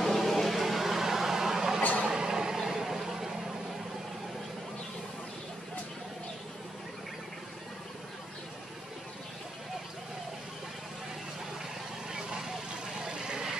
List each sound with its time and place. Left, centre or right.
0.0 s a sound: centre
2.0 s vehicle: centre
12.1 s vehicle: centre